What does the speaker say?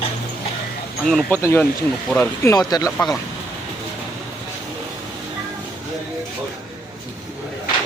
அங்கே 35 ரூபா இருந்துச்சு, 30 ரூபா இருக்குது. இன்னும் தெரியல, பார்க்கலாம்.